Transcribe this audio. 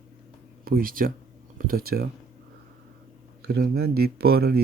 보이시죠? 붙었죠? 그러면 니퍼를.